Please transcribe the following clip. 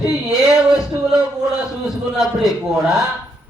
ఏ వస్తువులో కూడా చూసుకున్నప్పటికీ కూడా.